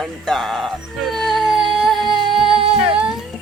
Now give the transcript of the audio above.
Mantap.